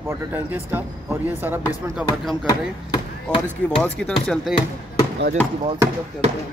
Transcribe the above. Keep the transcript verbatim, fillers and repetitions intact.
Water tank है इसका और ये सारा बेसमेंट का वर्क हम कर रहे हैं। और इसकी वॉल्स की तरफ चलते हैं, आज इसकी वॉल्स की तरफ चलते हैं।